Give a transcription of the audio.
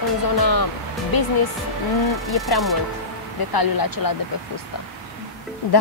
În zona business e prea mult detaliul acela de pe fustă. Da.